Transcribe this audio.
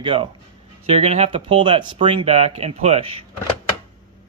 Go. So you're going to have to pull that spring back and push.